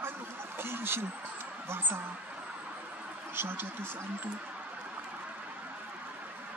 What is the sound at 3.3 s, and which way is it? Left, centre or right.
Speech, right.